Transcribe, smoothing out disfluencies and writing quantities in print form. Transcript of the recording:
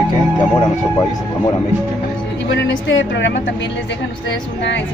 De amor a nuestro país, amor a México. Y bueno, en este programa también les dejan ustedes una